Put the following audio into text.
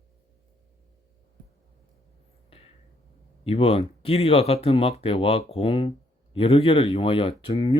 2번 길이가 같은 막대와 공 여러 개를 이용하여 정류